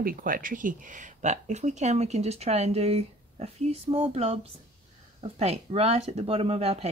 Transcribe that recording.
Be quite tricky, but if we can, we can just try and do a few small blobs of paint right at the bottom of our page.